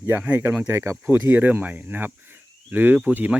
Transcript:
อยากให้กำลังใจกับผู้ที่เริ่มใหม่นะครับ หรือผู้ที่มา